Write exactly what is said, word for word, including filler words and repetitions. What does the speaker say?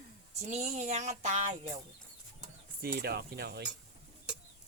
ทีนี้ยังมันตายแล้ว สี่ดอกพี่น้องเอ้ย